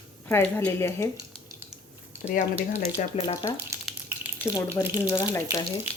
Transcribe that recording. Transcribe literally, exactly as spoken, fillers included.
Fry झालेली आहे. तर यामध्ये घालायचं आपल्याला आता चिमूटभर हिंग घालायचं आहे.